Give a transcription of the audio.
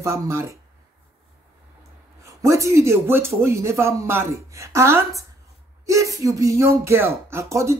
Marry? Wetin you dey wait for when you never marry? And if you be young girl, according